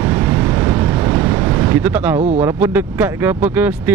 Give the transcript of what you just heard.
Kita tak tahu, walaupun dekat ke apa ke, still.